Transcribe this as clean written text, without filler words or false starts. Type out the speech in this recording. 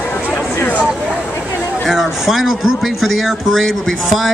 And our final grouping for the air parade will be 5.